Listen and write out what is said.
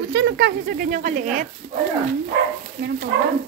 Pucha, nagkasya sa ganyang kaliit. Meron pa ba?